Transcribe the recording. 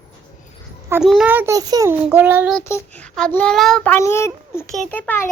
আপনারা দেখছেন গোলা রুটি, আপনারাও বানিয়ে খেতে পারেন।